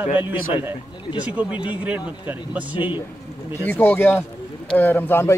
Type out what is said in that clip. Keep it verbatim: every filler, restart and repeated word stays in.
Valuable है, किसी को भी डिग्रेड मत करें, बस यही है। ठीक हो गया रमज़ान भाई।